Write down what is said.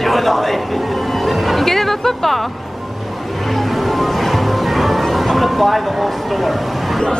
You get him a football. I'm going to buy the whole store.